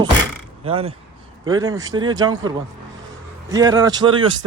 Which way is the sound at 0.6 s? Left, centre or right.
Centre.